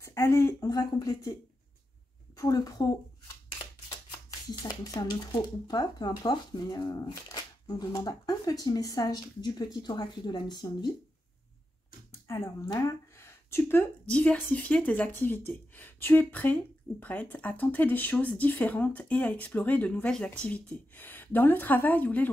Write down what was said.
Allez, on va compléter pour le pro, si ça concerne le pro ou pas, peu importe, mais on demande un petit message du petit oracle de la mission de vie. Alors, on a: tu peux diversifier tes activités. Tu es prêt ou prête à tenter des choses différentes et à explorer de nouvelles activités. Dans le travail ou les